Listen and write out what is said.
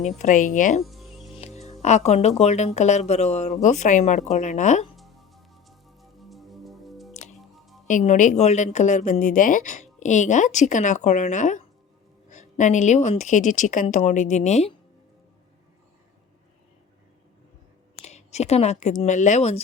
ಫ್ರೈಗೆ ಹಾಕ್ಕೊಂಡು golden colour ಬರೋವರೆಗೂ fry ಮಾಡ್ಕೊಳ್ಳೋಣ. ಈಗ ನೋಡಿ, ಗೋಲ್ಡನ್ ಕಲರ್ ಬಂದಿದೆ. ಈಗ ಚಿಕನ್ ಹಾಕ್ಕೊಳ್ಳೋಣ. ನಾನಿಲ್ಲಿ 1 kg chicken ತೊಗೊಂಡಿದ್ದೀನಿ. ಚಿಕನ್ ಹಾಕಿದ್ಮೇಲೆ ಒಂದು